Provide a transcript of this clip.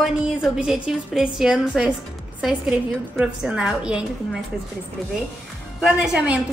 Objetivos para este ano, só escrevi o do profissional e ainda tem mais coisas para escrever. Planejamento.